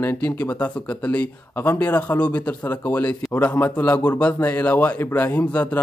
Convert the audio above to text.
19 کې به تاسو کتلی، هغه هم ډېره ښه لوبې ترسره کولی سي. او رحمت الله ګربز نه علاوه ابراهیم ځدراڼ.